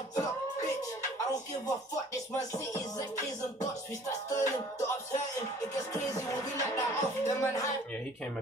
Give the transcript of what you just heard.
Block, bitch. I don't give a fuck. This man city, ZKs and dots. We start sterling, the ups hurting. It gets crazy when we let that off. Them man hype. Yeah, he came.